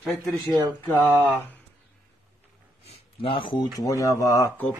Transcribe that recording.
Petrželka, na chuť voňavá.